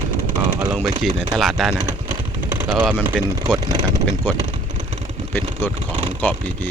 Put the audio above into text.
อ๋อเอาลงไปขี่ในตลาดได้นะครับ แล้วว่ามันเป็นกฎนะครับมันเป็นกฎของเกาะพีพี